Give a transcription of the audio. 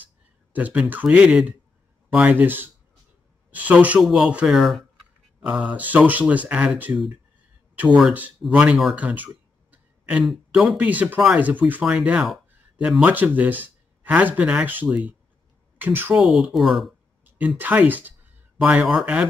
that's been created by this social welfare, socialist attitude towards running our country. And don't be surprised if we find out that much of this has been actually controlled or enticed by our